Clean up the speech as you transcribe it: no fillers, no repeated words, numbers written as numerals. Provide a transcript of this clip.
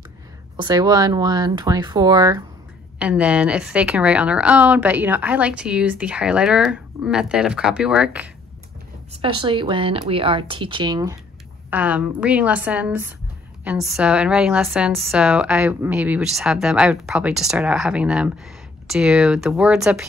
We'll say 1, 1, 24. And then if they can write on their own, but you know, I like to use the highlighter method of copywork, especially when we are teaching reading lessons and writing lessons. So I maybe would just have them, I would probably just start out having them do the words up